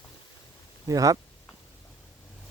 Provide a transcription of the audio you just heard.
นี่ครับ